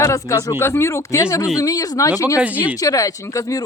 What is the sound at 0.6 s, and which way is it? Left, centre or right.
Speech, left.